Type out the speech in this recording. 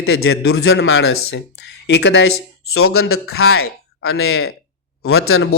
રીતે જે દુર્જન માણસ છે એ કદાચ સોગંદ ખાય અને વચન.